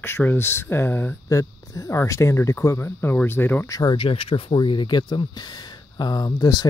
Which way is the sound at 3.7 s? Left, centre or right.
Left.